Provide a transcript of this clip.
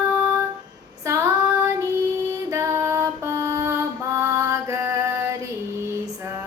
Sa, Ni, Da, Pa, Ma, Ga, Ri, Sa.